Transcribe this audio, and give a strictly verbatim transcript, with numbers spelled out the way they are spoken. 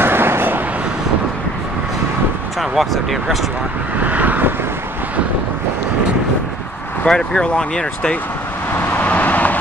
I'm trying to walk to the damn restaurant. Right up here along the interstate.